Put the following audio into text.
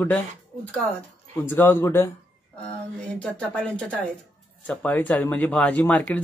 कुठं? उचगावात. उंचगावात कुठं? यांच्या चपाल्यांच्या चाळीत. चपाळी चाळी म्हणजे भाजी मार्केट.